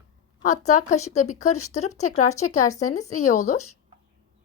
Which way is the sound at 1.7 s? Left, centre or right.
Left.